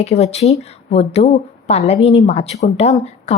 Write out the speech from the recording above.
వచ్చి వద్దు, పల్లవిని మార్చుకుంటాం.